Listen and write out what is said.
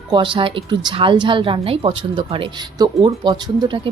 কষা, একটু ঝাল ঝাল রান্নাই পছন্দ করে। তো ওর পছন্দটাকে